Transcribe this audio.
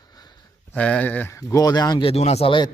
Gode anche di una saletta.